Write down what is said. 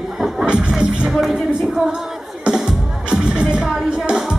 Nebolí tě břicho? Ani tě nepálí žaludek?